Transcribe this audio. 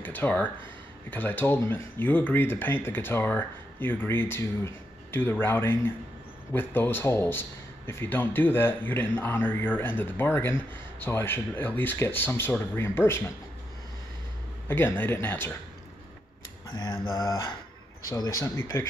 Guitar, because I told them, you agreed to paint the guitar, you agreed to do the routing with those holes. If you don't do that, you didn't honor your end of the bargain, so I should at least get some sort of reimbursement. Again, they didn't answer. And so they sent me pictures.